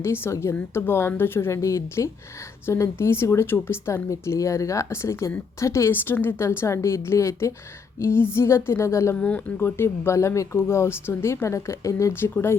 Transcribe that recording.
So ఎంత బాగుందో చూడండి ఇడ్లీ. సో నేను తీసి కూడా చూపిస్తాను మీకు క్లియర్గా. అసలు ఎంత టేస్ట్ ఉంది తెలుసా అండి ఇడ్లీ అయితే. ఈజీగా తినగలము, ఇంకోటి బలం ఎక్కువగా వస్తుంది, మనకు ఎనర్జీ కూడా.